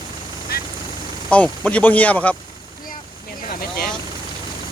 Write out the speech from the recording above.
เอ้ามันจะบ่เฮียป่ะครับ แม่นบ่ล่ะแม่แจ๊